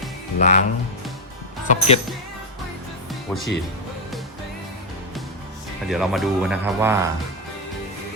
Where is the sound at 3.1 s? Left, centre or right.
Centre.